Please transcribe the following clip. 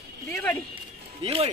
বিয়ে বাড়ি। বিয়ে বাড়ি।